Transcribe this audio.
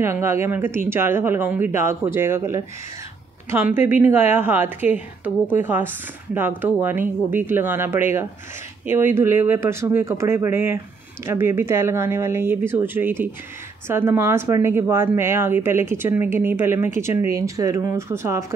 रंग आ गया। मैंने कहा 3-4 दफ़ा लगाऊंगी, डार्क हो जाएगा कलर। थंब पे भी लगाया हाथ के, तो वो कोई ख़ास डार्क तो हुआ नहीं, वो भी लगाना पड़ेगा। ये वही धुले हुए परसों के कपड़े पड़े हैं, अब ये भी तय लगाने वाले हैं, ये भी सोच रही थी। साथ नमाज़ पढ़ने के बाद मैं आ गई पहले किचन में कि नहीं पहले मैं किचन अरेंज करूँ, उसको साफ़।